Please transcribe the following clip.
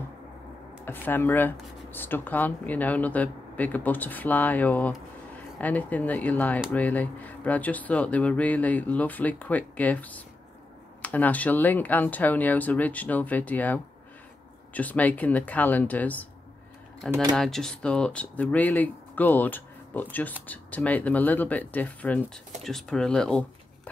ephemera stuck on, you know, another bigger butterfly or anything that you like really. But I just thought they were really lovely quick gifts, and I shall link Antonio's original video just making the calendars, and then I just thought they're really good, but just to make them a little bit different, just put a little